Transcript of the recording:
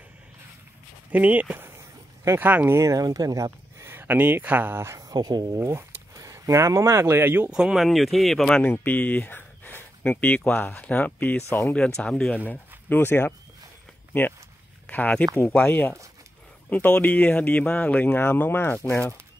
ทีนี้ ข้างๆนี้นะเพื่อนๆครับ อันนี้ข่าโอ้โห งามมากๆเลยอายุของมันอยู่ที่ประมาณ1 ปี 1 ปีกว่านะปี2 เดือน3 เดือนนะดูสิครับ เนี่ย ข่าที่ปลูกไว้อะ มันโตดีดีมากเลยงามมากๆนะครับ